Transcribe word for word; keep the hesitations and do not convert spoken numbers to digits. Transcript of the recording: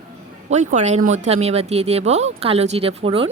ওই কড়াইয়ের মধ্যে আমি এবার দিয়ে দেব কালো জিরে ফোড়ন।